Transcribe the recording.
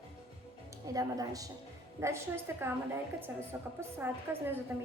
Йдемо далі. Далі ось така моделька, це висока посадка, знизу там.